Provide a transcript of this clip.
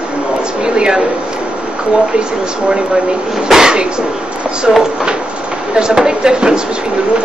It's really cooperating this morning by making these mistakes. So there's a big difference between the robot.